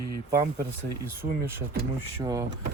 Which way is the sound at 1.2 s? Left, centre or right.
Centre.